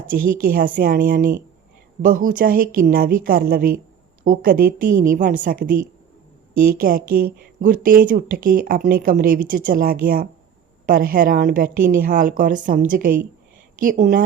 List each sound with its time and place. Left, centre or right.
0.2 s speech: right
0.8 s a woman's voice: right
4.9 s speech: right
5.1 s a woman's voice: right
6.5 s speech: right
6.7 s a woman's voice: right